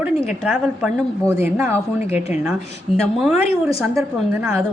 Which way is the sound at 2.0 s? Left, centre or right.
Left.